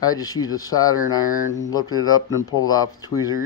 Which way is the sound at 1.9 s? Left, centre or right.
Left.